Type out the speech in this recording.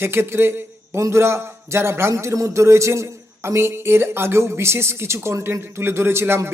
সেক্ষেত্রে বন্ধুরা, যারা ভ্রান্তির মধ্যে রয়েছেন, আমি এর আগেও বিশেষ কিছু কন্টেন্ট তুলে ধরেছিলাম।